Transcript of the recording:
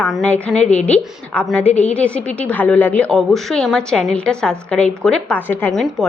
রান্না এখানে রেডি। আপনাদের এই রেসিপিটি ভালো লাগলে অবশ্যই আমার চ্যানেলটা সাবস্ক্রাইব করে পাশে থাকবেন।